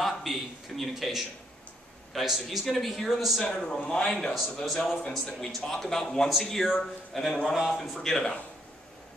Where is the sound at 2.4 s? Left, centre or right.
Centre.